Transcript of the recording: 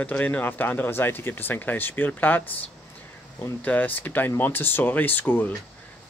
Drin. Auf der anderen Seite gibt es einen kleinen Spielplatz und es gibt ein Montessori School.